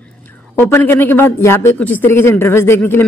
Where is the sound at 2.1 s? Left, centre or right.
Left.